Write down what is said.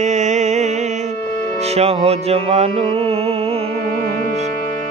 সহজ মানুষ।